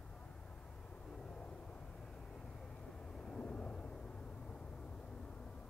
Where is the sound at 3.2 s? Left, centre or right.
Left.